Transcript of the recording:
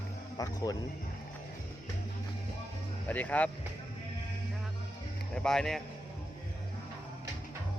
ปลาขน สวัสดีครับ บ๊ายบายเนี่ย